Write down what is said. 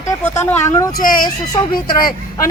પોતાનું આંગણું છે એ સુશોભિત રહે અને.